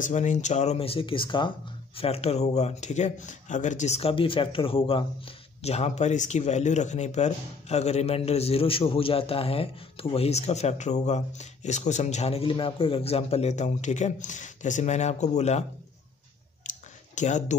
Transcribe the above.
1 इन चारों में से किसका फैक्टर होगा, ठीक है। अगर जिसका भी फैक्टर होगा जहाँ पर इसकी वैल्यू रखने पर अगर रिमाइंडर 0 शो हो जाता है तो वही इसका फैक्टर होगा। इसको समझाने के लिए मैं आपको एक एग्जांपल लेता हूँ, ठीक है। जैसे मैंने आपको बोला क्या 2।